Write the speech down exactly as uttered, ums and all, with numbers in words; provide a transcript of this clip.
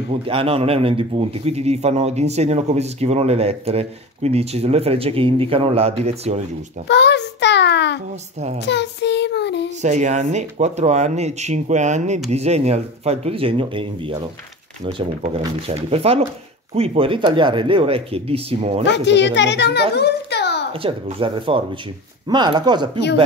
Punti. Ah no, non è un endipunti, qui ti, fanno, ti insegnano come si scrivono le lettere, quindi ci sono le frecce che indicano la direzione giusta. Posta! Posta! Ciao Simone! Sei anni, quattro anni, cinque anni, disegna, fai il tuo disegno e invialo. Noi siamo un po' grandicelli per farlo. Qui puoi ritagliare le orecchie di Simone. Fatti aiutare da un adulto! E certo, puoi usare le forbici. Ma la cosa più Io bella